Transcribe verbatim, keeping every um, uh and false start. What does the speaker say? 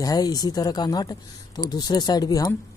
है इसी तरह का नट, तो दूसरे साइड भी हम।